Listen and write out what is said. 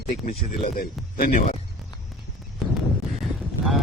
एक मेसेज दिला जाईल. धन्यवाद.